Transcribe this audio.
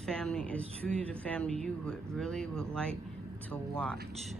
Family is truly the family you would really would like to watch.